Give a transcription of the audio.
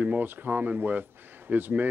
Most common with is made.